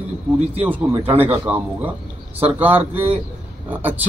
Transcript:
कुरीतियां उसको मिटाने का काम होगा। सरकार के अच्छे।